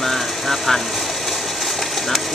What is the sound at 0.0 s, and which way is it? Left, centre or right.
Vehicle, centre.